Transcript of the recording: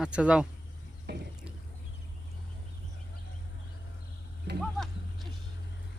আচ্ছা যাও।